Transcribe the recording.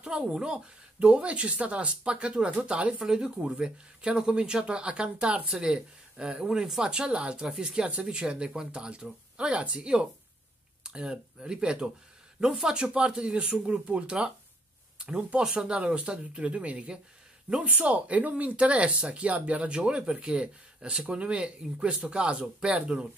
A 1, dove c'è stata la spaccatura totale fra le due curve che hanno cominciato a cantarsele una in faccia all'altra, a fischiarsi a vicenda e quant'altro. Ragazzi, io ripeto, non faccio parte di nessun gruppo ultra, non posso andare allo stadio tutte le domeniche, non so e non mi interessa chi abbia ragione, perché secondo me in questo caso perdono.